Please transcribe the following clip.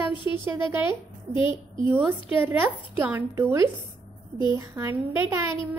സവിശേഷതകൾ: They used rough stone tools, they hunted animals.